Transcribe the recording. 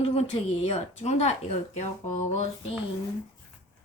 책이에요. 지금 다 읽을게요. 고고싱.